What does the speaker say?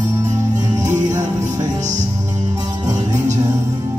And he had the face of an angel.